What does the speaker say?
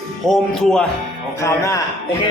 Home tour คราวหน้า โอเค.